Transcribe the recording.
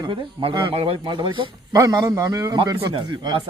মালটা মালটা বাই কর। ভাই মারেন না, আমি বের করতেছি ভাই। আচ্ছা।